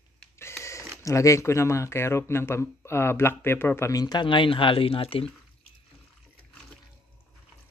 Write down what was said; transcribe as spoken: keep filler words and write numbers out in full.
Nalagay ko na mga kairok ng uh, black pepper, paminta. Ngayon haloy natin.